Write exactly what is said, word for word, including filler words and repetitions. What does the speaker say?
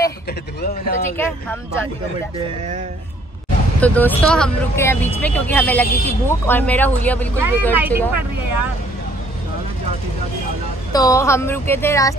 तो ठीक है, हम जाके मिलते हैं। तो दोस्तों हम रुके हैं बीच में क्योंकि हमें लगी थी भूख और मेरा हुलिया बिल्कुल बिगड़ चुका है। तो हम रुके थे रास्ते।